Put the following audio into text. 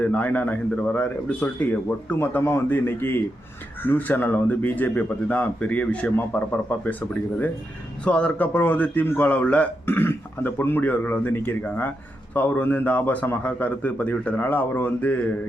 நாயனா நாகேந்தர் வர்றாரு அப்படி சொல்லிட்டு ஒட்டு மொத்தமாக வந்து இன்றைக்கி நியூஸ் சேனலில் வந்து பிஜேபியை பற்றி தான் பெரிய விஷயமாக பரபரப்பாக பேசப்படுகிறது. ஸோ அதற்கப்புறம் வந்து திமுகவில் உள்ள அந்த பொன்முடி அவர்கள் வந்து நீக்கியிருக்காங்க. ஸோ அவர் வந்து இந்த ஆபாசமாக கருத்து பதிவிட்டதுனால அவர் வந்து